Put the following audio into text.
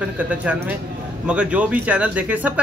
7196। मगर जो भी चैनल देखे सबका।